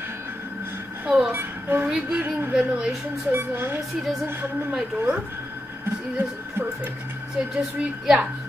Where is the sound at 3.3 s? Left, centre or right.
Right.